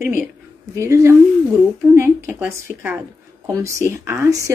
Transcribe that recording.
Primeiro, o vírus é um grupo, né, que é classificado como ser